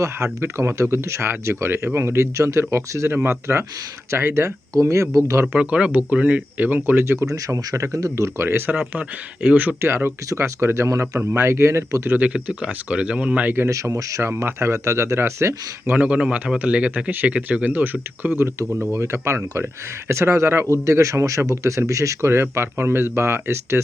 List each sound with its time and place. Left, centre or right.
0.0 s speech: right
4.8 s speech: right
5.5 s speech: centre; by 7.0 s right
7.0 s speech: right
8.9 s speech: right
9.8 s speech: right
12.1 s speech: right
13.7 s speech: right
15.9 s speech: right
18.9 s speech: right
22.3 s speech: right